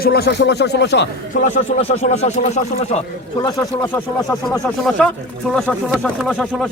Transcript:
1600 1600 1600 1600 1600 1600 1600 1600 1600 1600 1600 1600 1600 1600 1600।